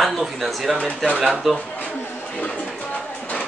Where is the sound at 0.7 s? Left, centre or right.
Left.